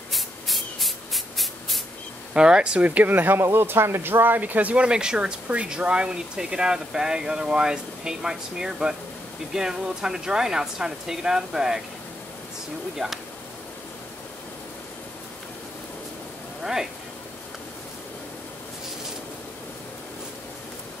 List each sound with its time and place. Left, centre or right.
0.1 s spray: centre
2.3 s speech: centre; by 3.3 s right
3.5 s speech: right
4.8 s speech: centre
12.9 s speech: centre